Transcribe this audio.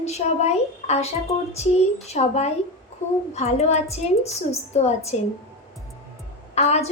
সবাই? আশা করছি সবাই খুব ভালো আছেন, সুস্থ আছেন। আজ।